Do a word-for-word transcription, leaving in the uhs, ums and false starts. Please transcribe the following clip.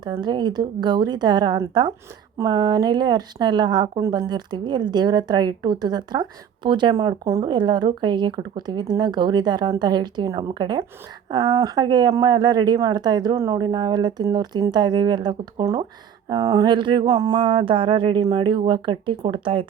ಅಂತಂದರೆ ಇದು ಗೌರಿ ದಾರ ಅಂತ. ಮನೇಲೇ ಅರಿಶಿನ ಎಲ್ಲ ಹಾಕ್ಕೊಂಡು ಬಂದಿರ್ತೀವಿ. ಅಲ್ಲಿ ದೇವ್ರ ಹತ್ರ ಇಟ್ಟು ಹುತ್ತದ ಹತ್ರ ಪೂಜೆ ಮಾಡಿಕೊಂಡು ಎಲ್ಲರೂ ಕೈಗೆ ಕಟ್ಕೋತೀವಿ. ಇದನ್ನು ಗೌರಿ ದಾರ ಅಂತ ಹೇಳ್ತೀವಿ ನಮ್ಮ ಕಡೆ. ಹಾಗೆ ಅಮ್ಮ ಎಲ್ಲ ರೆಡಿ ಮಾಡ್ತಾಯಿದ್ರು ನೋಡಿ. ನಾವೆಲ್ಲ ತಿನ್ನೋರು ತಿಂತಾಯಿದ್ದೀವಿ ಎಲ್ಲ ಕುತ್ಕೊಂಡು. ಎಲ್ರಿಗೂ ಅಮ್ಮ ದಾರ ರೆಡಿ ಮಾಡಿ ಹೂವು ಕಟ್ಟಿ ಕೊಡ್ತಾಯಿದ್ರು.